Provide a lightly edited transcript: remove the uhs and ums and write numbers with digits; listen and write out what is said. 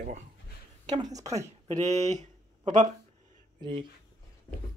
Come on, let's play. Ready? Up, up. Ready?